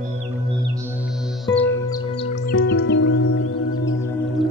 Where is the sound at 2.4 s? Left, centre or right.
Left.